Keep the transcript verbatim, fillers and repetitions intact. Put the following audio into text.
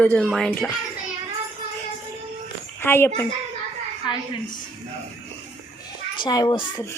జరుగుతుంది మా ఇంట్లో. హాయ్ చెప్పండి. Hi friends. చాయ్ వస్తుంది.